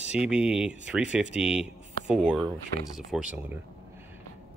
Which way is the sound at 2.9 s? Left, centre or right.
Centre.